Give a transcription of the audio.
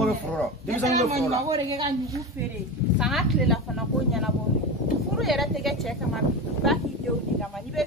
Bɛ foro la, denmisɛnninw bɛ foro la. Maɲumanko de kɛ ka ɲugu feere k'an ka tilelafana ko ɲɛnabɔ n'o ye. Furu yɛrɛ tɛ kɛ cɛ kama bi, i b'a k'i denw de kama n'i bɛ.